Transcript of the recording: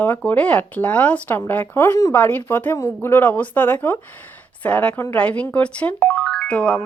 করে at last আমরা এখন বাড়ির পথে। মুখগুলোর অবস্থা দেখো, স্যার এখন ড্রাইভিং করছেন। তো আমরা।